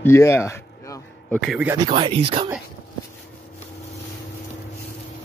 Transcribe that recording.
Yeah. Yeah. Okay, we gotta be quiet. He's coming.